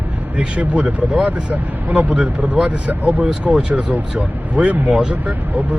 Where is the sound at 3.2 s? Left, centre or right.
Right.